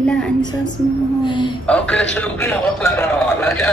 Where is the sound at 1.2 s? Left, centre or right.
Centre.